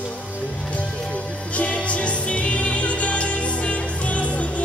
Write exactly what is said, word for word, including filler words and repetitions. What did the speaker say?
Can't you see that it's impossible?